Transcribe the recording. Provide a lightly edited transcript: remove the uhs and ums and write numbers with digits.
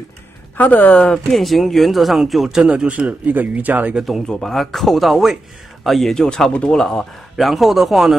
它的变形原则上就真的就是一个瑜伽的一个动作，把它扣到位啊，也就差不多了啊。然后的话呢，